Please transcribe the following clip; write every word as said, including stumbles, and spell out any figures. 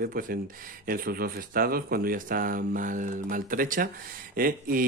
Pues en, en sus dos estados, cuando ya está mal, maltrecha, ¿eh? Y